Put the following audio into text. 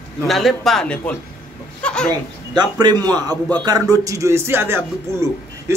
N'allez pas à l'école. Bon, d'après moi, Aboubacar Ndottijo, ici avec Abdou Pullo. Je